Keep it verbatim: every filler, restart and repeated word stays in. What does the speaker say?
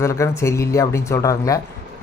சரியில்லை அப்படின்னு சொல்கிறாங்களே.